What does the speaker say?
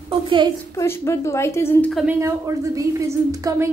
Okay, it's pushed, but the light isn't coming out or the beep isn't coming.